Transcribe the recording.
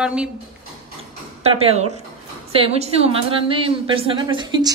Mi trapeador. Se ve muchísimo más grande en persona, pero está bien.